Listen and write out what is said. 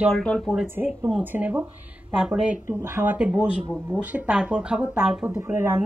জল টল পড়েছে, একটু মুছে নেব, তারপরে একটু হাওয়াতে বসবো, বসে তারপর খাবো, তারপর দুপুরে রান্না।